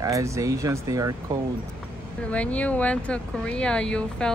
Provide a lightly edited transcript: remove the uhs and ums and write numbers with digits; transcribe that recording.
As Asians, they are cold. When you went to Korea, you felt